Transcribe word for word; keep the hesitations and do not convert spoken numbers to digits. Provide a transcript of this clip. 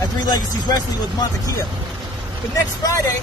At Three Legacies Wrestling with Mantequilla. But next Friday,